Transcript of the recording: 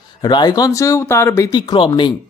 রায়গঞ্জেও তার ব্যতিক্রম নেই।